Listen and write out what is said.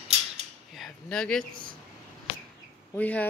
We have nuggets. We have